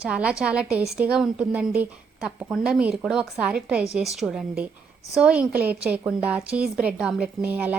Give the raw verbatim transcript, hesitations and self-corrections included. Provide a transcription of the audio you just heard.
చాలా చాలా టేస్టీగా ఉంటుందండి. తప్పకుండా మీరు కూడా ఒకసారి ట్రై చేసి చూడండి. సో ఇంక లేట్ చేయకుండా చీజ్ బ్రెడ్ ఆమ్లెట్ని ఎలా